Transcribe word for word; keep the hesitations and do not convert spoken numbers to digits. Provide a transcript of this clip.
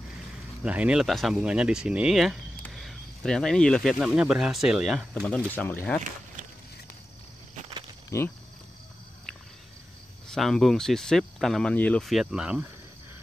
Nah, ini letak sambungannya di sini ya. Ternyata ini Yellow Vietnamnya berhasil ya, teman-teman bisa melihat. Ini sambung sisip tanaman Yellow Vietnam.